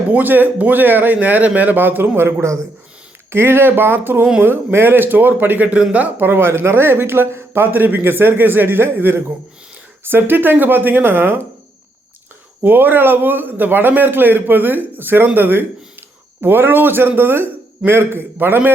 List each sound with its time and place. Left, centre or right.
0.1 s a man's voice: right
6.2 s a man's voice: right
12.6 s a man's voice: right